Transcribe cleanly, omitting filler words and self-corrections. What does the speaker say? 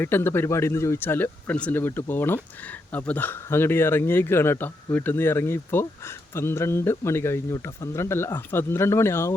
എന്താ പരിപാടി എന്ന് ചോദിച്ചാൽ ഫ്രണ്ട്സിന്റെ വീട്ടിൽ പോകണം. അപ്പോൾ ഇതാ അങ്ങോട്ട് ഇറങ്ങിയേക്കാണ് കേട്ടോ. വീട്ടിൽ നിന്ന് ഇറങ്ങിയപ്പോൾ 12 മണി കഴിഞ്ഞു കേട്ടോ. 12 അല്ല, 12 മണി.